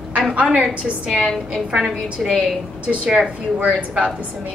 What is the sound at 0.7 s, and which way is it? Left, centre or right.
Speech, right.